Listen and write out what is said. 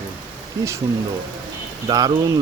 কি সুন্দর, দারুণ।